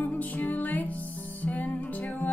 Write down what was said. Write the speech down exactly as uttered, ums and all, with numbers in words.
You listen to